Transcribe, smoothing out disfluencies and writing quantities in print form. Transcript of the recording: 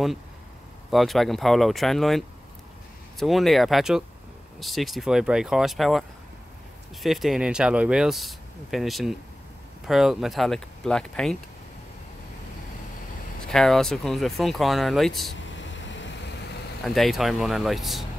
Volkswagen Polo Trendline. It's a 1 litre petrol, 65 brake horsepower, 15-inch alloy wheels, finishing pearl metallic black paint. This car also comes with front corner lights and daytime running lights.